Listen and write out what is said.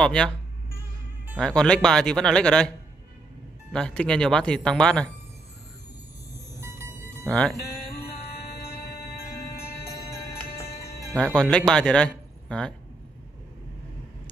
Nhá. Đấy, còn lách bài thì vẫn là lách ở đây. Đây, thích nghe nhiều bass thì tăng bass này. Đấy. Đấy, còn lách bài thì ở đây. Đấy.